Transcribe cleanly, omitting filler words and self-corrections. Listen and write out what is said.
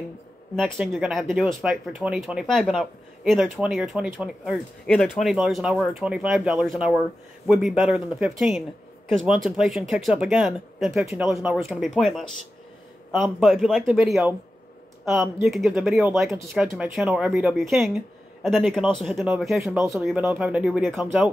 Next thing you're going to have to do is fight for 20, 25 an hour, either 20 or 20, 20, or either $20 an hour or $25 an hour would be better than the 15, because once inflation kicks up again, then $15 an hour is going to be pointless. But if you like the video, you can give the video a like and subscribe to my channel, RBW King, and then you can also hit the notification bell so that you know when a new video comes out.